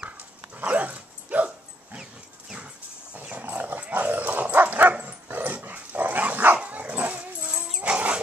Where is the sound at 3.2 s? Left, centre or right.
Right.